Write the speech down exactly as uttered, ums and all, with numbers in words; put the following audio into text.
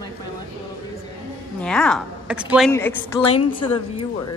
Make my life a little easier. Yeah. Explain, explain to the viewers.